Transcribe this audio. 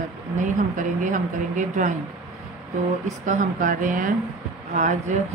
नहीं हम करेंगे ड्राइंग। तो इसका हम कर रहे हैं आज।